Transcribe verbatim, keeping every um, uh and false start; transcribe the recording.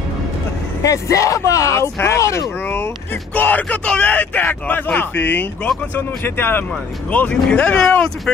Receba o couro! Bro? Que couro que eu tomei, Teco! Mas ó, feio, hein? Igual aconteceu no G T A, mano. Igualzinho do G T A. É mesmo, você.